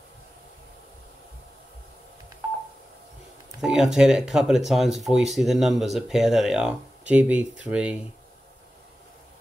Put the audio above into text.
I think you have to hit it a couple of times before you see the numbers appear. There they are. GB3.